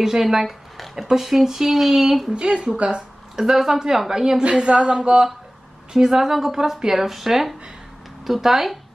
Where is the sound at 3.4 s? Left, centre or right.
Centre.